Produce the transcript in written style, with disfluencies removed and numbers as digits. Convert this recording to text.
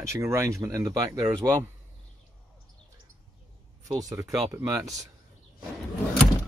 Matching arrangement in the back there as well. Full set of carpet mats.